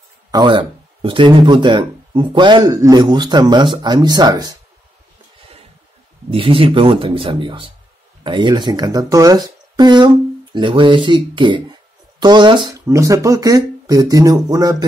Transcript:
Ahora, ustedes me preguntan, ¿cuál les gusta más a mis aves? Difícil pregunta, mis amigos. A ellas les encantan todas, pero les voy a decir que todas, no sé por qué, pero tienen una